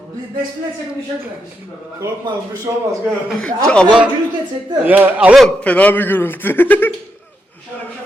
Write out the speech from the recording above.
Bir besmele çekin uşaklar. Korkma, bir şey olmaz. Gel. Ama gürültü etsek de. Ya ama fena bir gürültü.